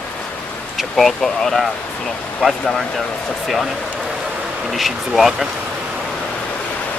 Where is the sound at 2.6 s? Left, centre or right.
Centre.